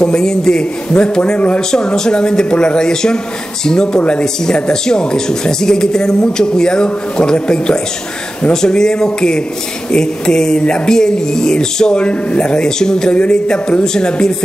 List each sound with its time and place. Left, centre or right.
0.0 s speech: centre